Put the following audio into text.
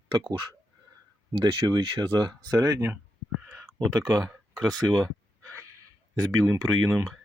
Також дещо вища за середню. Отака красива з білим проїном.